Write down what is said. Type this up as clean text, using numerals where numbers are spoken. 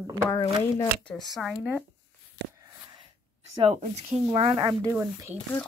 Marlaina to sign it. So it's King Von. I'm doing paper